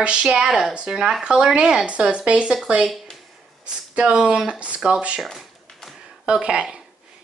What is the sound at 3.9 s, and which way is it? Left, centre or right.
Speech, centre.